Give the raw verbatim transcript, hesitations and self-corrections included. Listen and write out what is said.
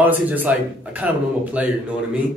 Honestly, just like a kind of a normal player, you know what I mean?